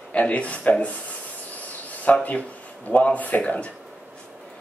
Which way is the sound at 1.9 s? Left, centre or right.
Left.